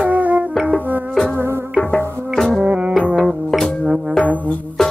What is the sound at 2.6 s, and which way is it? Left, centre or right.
Music, right.